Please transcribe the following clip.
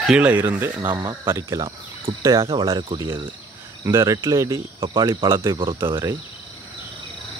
கீழே இருந்து நாம் பறிக்கலாம். குட்டையாக வளரக்கூடியது. இந்த ரெட் லேடி பப்பாளி பழத்தை பொறுத்தவரை.